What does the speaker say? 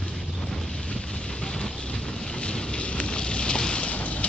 (no speech)